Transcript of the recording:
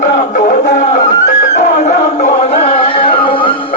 పోదాం పోదాం పోదాం.